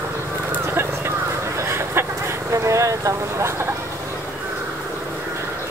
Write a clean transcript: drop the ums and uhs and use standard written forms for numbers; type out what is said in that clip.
舐められたもんだ。